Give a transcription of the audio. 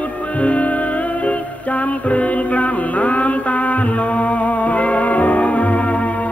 ดฝืนจำกลืนกล้ำน้ำตานอง